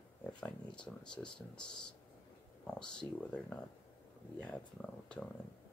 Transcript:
If I need some assistance, I'll see whether or not we have melatonin.